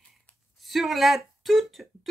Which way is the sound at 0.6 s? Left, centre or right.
Centre.